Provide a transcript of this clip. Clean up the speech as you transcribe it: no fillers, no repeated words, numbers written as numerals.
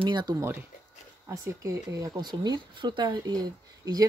Elimina tumores. Así que a consumir frutas y hierbas.